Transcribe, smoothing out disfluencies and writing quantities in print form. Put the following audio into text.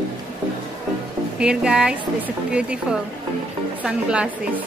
Here guys, this is beautiful sunglasses.